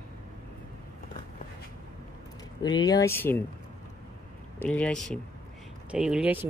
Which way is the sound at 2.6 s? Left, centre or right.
Centre.